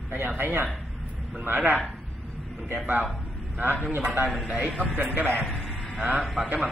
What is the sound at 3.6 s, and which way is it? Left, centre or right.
Speech, right.